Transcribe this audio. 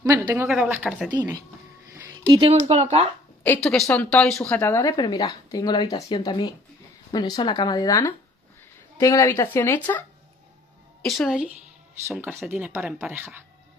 Bueno, tengo que doblar calcetines. Y tengo que colocar esto que son todos y sujetadores, pero mirad, tengo la habitación también. Bueno, eso es la cama de Dana. Tengo la habitación hecha. Eso de allí son calcetines para emparejar.